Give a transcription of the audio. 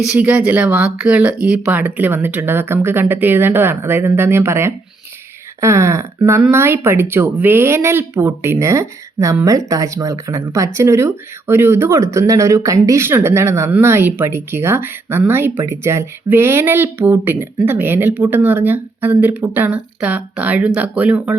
പ്രാദേശിക ചില വാക്കുകൾ ഈ പാഠത്തിൽ വന്നിട്ടുണ്ട്. അതൊക്കെ നമുക്ക് കണ്ടെത്തി എഴുതേണ്ടതാണ്. അതായത് എന്താണെന്ന് ഞാൻ പറയാം. നന്നായി പഠിച്ചു, വേനൽ പൂട്ടിന് നമ്മൾ താജ്മഹൽ കാണാൻ. അപ്പം അച്ഛനൊരു ഇത് കൊടുത്തു. എന്താണ്? ഒരു കണ്ടീഷനുണ്ട്. എന്താണ്? നന്നായി പഠിക്കുക, നന്നായി പഠിച്ചാൽ വേനൽ പൂട്ടിന്. എന്താ വേനൽ പൂട്ടെന്ന് പറഞ്ഞാൽ അതെന്തൊരു പൂട്ടാണ്? താഴും താക്കോലും.